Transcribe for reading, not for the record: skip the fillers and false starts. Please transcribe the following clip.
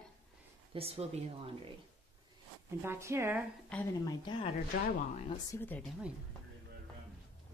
This will be the laundry. And back here, Evan and my dad are drywalling. Let's see what they're doing.